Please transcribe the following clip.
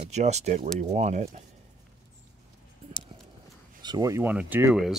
Adjust it where you want it. So what you want to do is